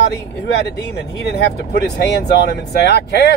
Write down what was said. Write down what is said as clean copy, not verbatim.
who had a demon, he didn't have to put his hands on him and say, I cast